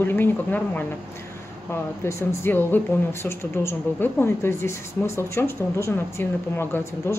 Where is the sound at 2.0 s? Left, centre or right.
Left.